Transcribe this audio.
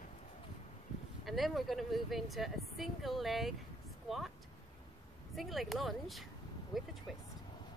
And then we're going to move into a single leg squat, single leg lunge with a twist.